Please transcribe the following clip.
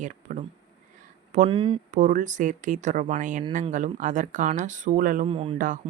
ஏற்படும். பொன் பொருள் சேர்க்கை தொடர்பான எண்ணங்களும் அதற்கான சூழலும் உண்டாகும்.